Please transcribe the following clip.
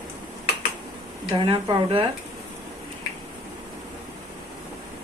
धणा powder.